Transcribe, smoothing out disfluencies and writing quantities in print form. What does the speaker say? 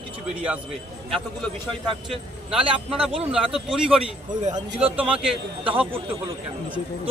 কিছু বেরিয়ে আসবে। এতগুলো বিষয় থাকছে, নাহলে আপনারা বলুন না এত তড়িঘড়ি তিলোত্তমাকে দাহ করতে হলো কেন?